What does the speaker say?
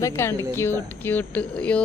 ಕಂಡು cute cute. ಅಯ್ಯೋ.